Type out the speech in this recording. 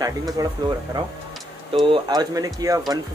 Starting में थोड़ा slow रख रहा हूँ। तो आज मैंने किया 150।